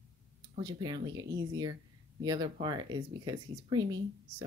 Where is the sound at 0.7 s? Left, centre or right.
Centre.